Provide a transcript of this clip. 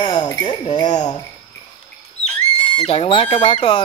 Chết nè. Chào các bác, các bác có.